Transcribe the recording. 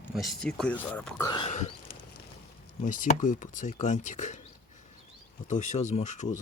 Мастікою зараз покажу. Мастікою по цей кантик. Ото все змащу.